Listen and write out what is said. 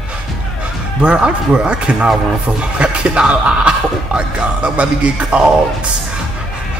Bro, I cannot run for long. I cannot. Oh my god, I'm about to get caught.